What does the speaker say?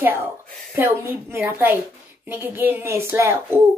Play with me, I play. Nigga getting this slap. Ooh.